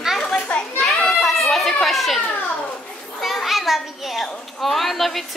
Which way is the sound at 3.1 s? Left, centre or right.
Centre.